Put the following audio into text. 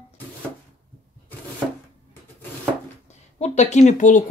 Вот такими.